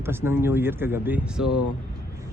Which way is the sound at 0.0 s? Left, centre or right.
Centre.